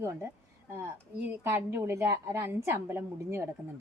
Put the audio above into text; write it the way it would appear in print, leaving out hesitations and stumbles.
കൊണ്ട് ഈ കാടിന്റെ ഉള്ളിൽ ഒരു 5 അമ്പലം മുടിഞ്ഞു കിടക്കുന്നുണ്ട്.